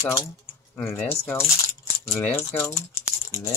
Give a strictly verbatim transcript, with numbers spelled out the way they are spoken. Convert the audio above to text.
Go. Let's go. Let's go. Let's